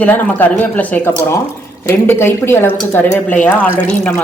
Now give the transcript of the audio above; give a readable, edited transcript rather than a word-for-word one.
இதில் நம்ம கருவேப்பிலை சேர்க்க போகிறோம். 2 கைப்பிடி அளவுக்கு கருவேப்பிலையை ஆல்ரெடி இந்த